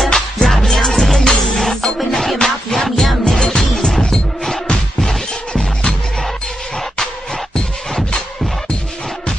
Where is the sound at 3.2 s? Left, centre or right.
Centre.